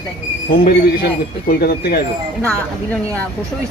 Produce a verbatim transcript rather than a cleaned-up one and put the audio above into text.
Home verification করতে কলকাতার থেকে আইবো? না, বিলোনিয়া পোস্ট।